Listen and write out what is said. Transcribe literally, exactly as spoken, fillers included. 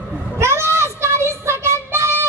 પ્રવેશ કરી શકે નહીં.